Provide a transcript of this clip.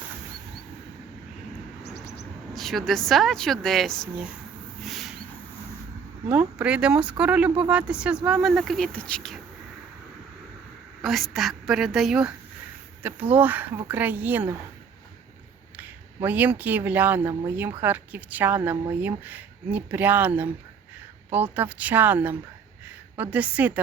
Чудеса чудесні. Ну, прийдемо скоро любуватися з вами на квіточки. Ось так передаю тепло в Україну. Моїм київлянам, моїм харківчанам, моїм дніпрянам, полтавчанам, одеситам.